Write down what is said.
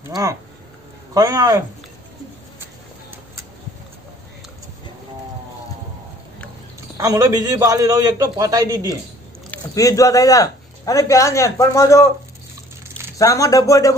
હા, ખાઈ આવે. આ મને બીજી પાલી રહું, એક તો પતાઈ દીધી. પીસ જોવા થઈ જાય. અને પેલા નેનપણમાં તો સામા ડબ્બો ડબ્બો.